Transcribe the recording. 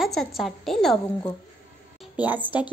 আর 4টে লবঙ্গ। পেঁয়াজটা।